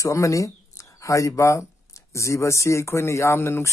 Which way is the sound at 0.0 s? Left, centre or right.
Left.